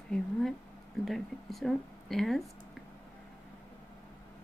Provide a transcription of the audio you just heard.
Right. I don't think it's up. Yes.